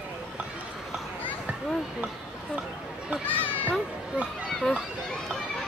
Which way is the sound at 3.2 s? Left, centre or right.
Left.